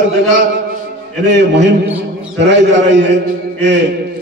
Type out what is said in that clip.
जगह यानी मुहिम चलाई जा रही है कि।